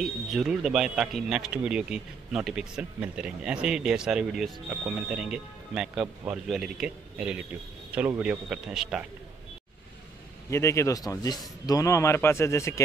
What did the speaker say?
ज़रूर दबाएं ताकि नेक्स्ट वीडियो की नोटिफिकेशन मिलते रहेंगे। ऐसे ही ढेर सारे वीडियोस आपको मिलते रहेंगे मेकअप और ज्वेलरी के रिलेटिव। चलो वीडियो को करते हैं स्टार्ट। ये देखिए दोस्तों, जिस दोनों हमारे पास है, जैसे।